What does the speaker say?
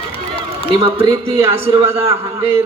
ನಿಮ್ಮ ಪ್ರೀತಿ ಆಶೀರ್ವಾದ ಹಂಗೆ.